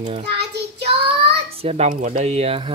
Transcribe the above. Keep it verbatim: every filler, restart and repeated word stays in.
Sẽ đong vào đây.